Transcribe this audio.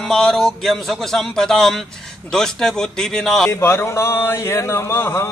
आरोग्यं सुख संपदां दुष्ट बुद्धि विना वरुणाय नमः।